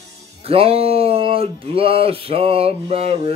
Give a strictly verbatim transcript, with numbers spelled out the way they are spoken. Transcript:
God bless America.